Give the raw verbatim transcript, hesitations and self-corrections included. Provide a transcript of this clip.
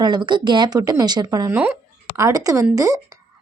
அளவுக்கு கேப் விட்டு மெஷர் பண்ணணும். அடுத்து வந்து.